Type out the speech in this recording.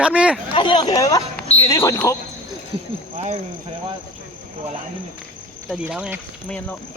พัดมี ไอ้ที่เราเคยปะอยู่ที่คนคบ ไม่เขาเรียกว่าตัวล้างที่หนึ่ง แต่ดีแล้วไง ไม่งั้นเรา